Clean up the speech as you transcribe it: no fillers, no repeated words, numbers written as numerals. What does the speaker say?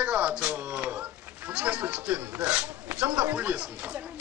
제가 저 고치개수를 집계했는데 전부 다 분리했습니다.